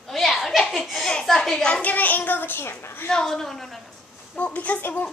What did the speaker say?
Oh yeah, okay. Okay. Sorry guys. I'm gonna angle the camera. No. Well, because it won't.